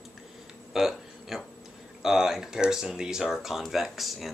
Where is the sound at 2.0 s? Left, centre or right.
Centre.